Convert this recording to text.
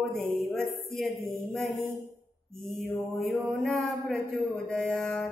દેવસ્ય ધીમહિ ધિયો યો ન પ્રચોદયાત.